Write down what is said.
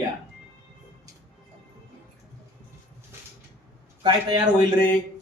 काय तयार होईल रे?